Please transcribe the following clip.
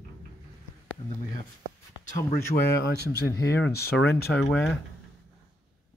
And then we have Tunbridge ware items in here and Sorrento ware.